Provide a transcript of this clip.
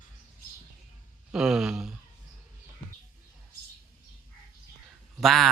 Ba.